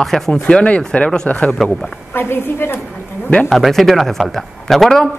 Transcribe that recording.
Magia funcione y el cerebro se deje de preocupar. Al principio no hace falta, ¿no? Bien, al principio no hace falta. ¿De acuerdo?